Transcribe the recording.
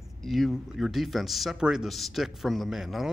Your defense separated the stick from the man. Not only